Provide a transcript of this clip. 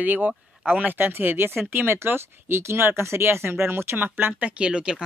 Digo, a una distancia de 10 centímetros, y aquí no alcanzaría a sembrar muchas más plantas que lo que alcanzaría.